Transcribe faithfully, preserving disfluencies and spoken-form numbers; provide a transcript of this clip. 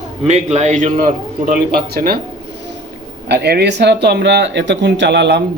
মেঘলা, এই জন্য আর টোটালি পাচ্ছে না। আর এছাড়া তো আমরা এতক্ষণ চালালাম।